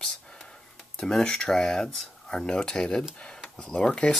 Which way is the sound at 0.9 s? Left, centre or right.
Centre.